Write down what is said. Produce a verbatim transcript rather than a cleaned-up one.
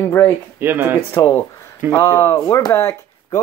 Break took Yeah, man. its toll. Uh, we're back.